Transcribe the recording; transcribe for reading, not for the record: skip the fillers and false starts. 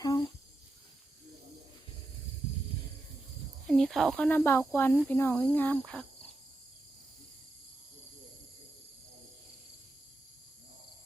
เฮา อันนี้เขาหน้าบ่าวควันพี่น้องเอ้ยงามคัก